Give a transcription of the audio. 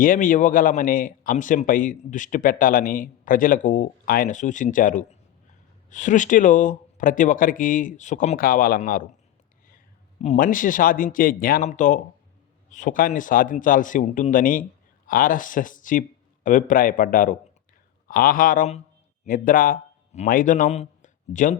ఏమి ఇవ్వగలమనే అంశంపై దృష్టి పెట్టాలని ప్రజలకు ఆయన సూచించారు. సృష్టిలో ప్రతి ఒక్కరికి సుఖం కావాలన్నారు. మనిషి సాధించే జ్ఞానంతో సుఖాన్ని సాధించాల్సి ఉంటుందని ఆర్ఎస్ఎస్ చీఫ్ అభిప్రాయపడ్డారు. ఆహారం, నిద్ర, మైథునం, జంతు.